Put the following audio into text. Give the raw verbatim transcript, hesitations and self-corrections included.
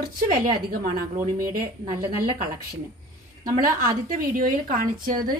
കുറച്ച് വില അധികമാണ് അഗ്ലോണിമയുടെ നല്ല നല്ല കളക്ഷന്. നമ്മൾ ആദ്യത്തെ വീഡിയോയിൽ കാണിച്ചത്.